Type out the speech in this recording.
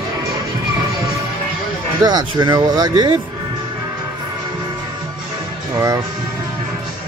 I don't actually know what that gave. Oh well.